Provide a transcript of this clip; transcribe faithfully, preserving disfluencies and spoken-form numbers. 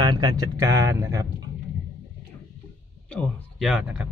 การการจัดการนะครับ โอ้สุดยอดนะครับ